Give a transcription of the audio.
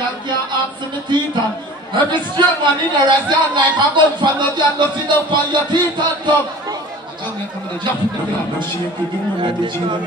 Can't ask me teeth and every straight man in here as you like a gun from the girl, no sit down on your teeth and tongue. Jamaica, me the drop in the No shake with the man at the gym.